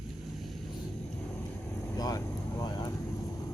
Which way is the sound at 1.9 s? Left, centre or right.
Centre.